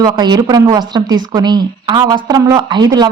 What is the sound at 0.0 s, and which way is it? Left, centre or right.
A woman's voice, centre.